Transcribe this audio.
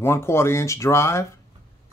1/4 inch drive.